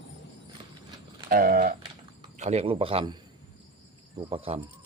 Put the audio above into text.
เขาเรียกลูกประคำ ลูกประคำ